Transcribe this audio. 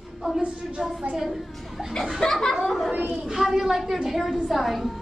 Oh, Mr. Justin. How do you like their hair design?